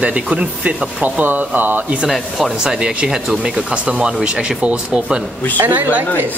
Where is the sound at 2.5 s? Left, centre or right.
Centre.